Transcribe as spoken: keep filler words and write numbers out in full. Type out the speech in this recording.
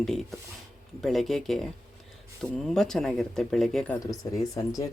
ಇದು ಬೆಳಗ್ಗೆಗೆ ತುಂಬ ಚೆನ್ನಾಗಿರುತ್ತೆ. ಬೆಳಗ್ಗೆಗಾದರೂ ಸರಿ, ಸಂಜೆ.